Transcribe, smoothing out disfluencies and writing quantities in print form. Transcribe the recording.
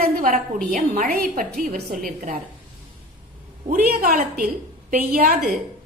வரக்கூடிய மழையை பற்றி இவர் சொல்லியிருக்கிறார். உரிய காலத்தில் பெய்யாது.